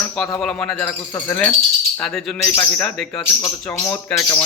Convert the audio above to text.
কথা বলা ময়না যারা খুঁজতেছেন তাদের জন্য এই পাখিটা দেখতে পাচ্ছেন কত চমৎকার একটা ময়না।